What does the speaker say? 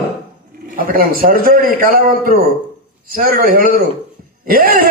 ಅದಕ್ಕೆ ನಮ್ಮ ಸರ್ಜೋಡಿ ಕಲಾವಂತರು ಸರ್ಗಳು ಹೇಳಿದ್ರು. ಏನ್?